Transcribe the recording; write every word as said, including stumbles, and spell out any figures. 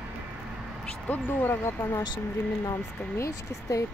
Что дорого по нашим временам. Скамеечки стоит.